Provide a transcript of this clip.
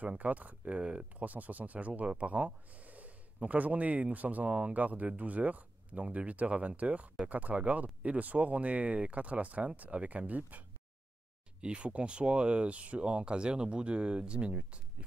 24, 365 jours par an. Donc la journée, nous sommes en garde 12 heures, donc de 8h à 20h, 4 à la garde. Et le soir, on est 4 à l'astreinte avec un bip. Et il faut qu'on soit en caserne au bout de 10 minutes.